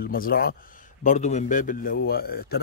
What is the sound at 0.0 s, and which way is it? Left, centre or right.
Speech, left.